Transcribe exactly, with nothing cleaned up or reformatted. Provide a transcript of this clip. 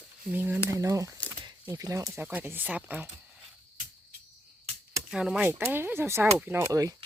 มีเงินให้น้อง นี่พี่น้องสาวก้อยก็สิซับเอา หาหน่อไม้แต่เช้าๆพี่น้องเอ๋ย